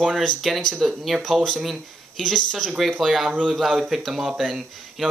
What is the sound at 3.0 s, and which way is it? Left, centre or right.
Speech, centre.